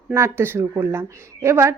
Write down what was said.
নাড়তে শুরু করলাম। এবার